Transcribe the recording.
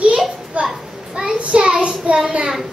Детство — большая страна.